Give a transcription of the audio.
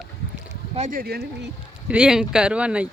வாஜோதி வந்து இது எங்கள் கருவா நாய்.